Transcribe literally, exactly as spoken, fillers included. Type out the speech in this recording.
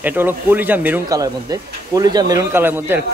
এটা হলো কলিজা মেরুন কালার মধ্যে, কলিজা মেরুন কালার মধ্যে।